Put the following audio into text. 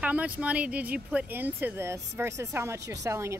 How much money did you put into this versus how much you're selling it?